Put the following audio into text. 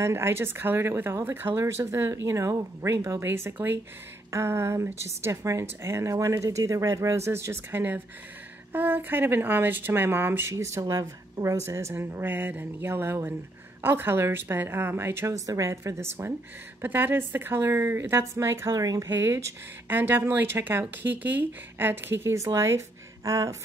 And I just colored it with all the colors of the, you know, rainbow basically. Just different. And I wanted to do the red roses, just kind of an homage to my mom. She used to love roses and red and yellow and all colors, but I chose the red for this one. But that is the color, that's my coloring page. And definitely check out Kiki at Kiki's Life.